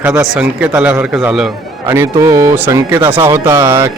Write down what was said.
एखादा संकेत आल्यासारखं झालं आणि तो संकेत असा होता.